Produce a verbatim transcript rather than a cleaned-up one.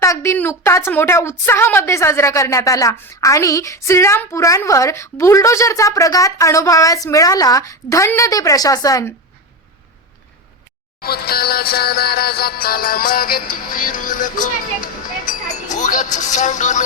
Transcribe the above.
दिन नुकताच मोठ्या उत्साहामध्ये साजरा करण्यात आला आणि श्रीरामपुरांवर बुलडोजरचा प्रघात अनुभवास मिळाला. धन्य ते प्रशासन. पुताला जाणारा जाताला मागे तू फिरू नको, उगाच सांडून.